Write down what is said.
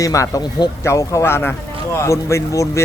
นี่มาต้องหกเจ้าเขาว่านะ วนเวียนวนเวียน